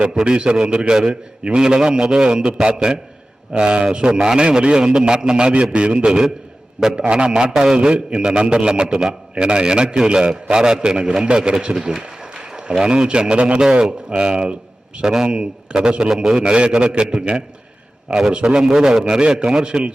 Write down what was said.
Producer வந்திருக்காரு. இவங்கள தான் வந்து பார்த்தேன். ஸோ நானே வெளியே வந்து மாட்டின மாதிரி அப்படி இருந்தது. பட் ஆனால் மாட்டாதது இந்த நந்தனில் மட்டும்தான். ஏன்னா எனக்கு இதில் பாராட்டு எனக்கு ரொம்ப கிடச்சிருக்கு. அதை அனுபவிச்சேன். முத சரவணன் கதை சொல்லும்போது நிறைய கதை கேட்டிருக்கேன். அவர் சொல்லும்போது அவர் நிறைய கமர்ஷியல்.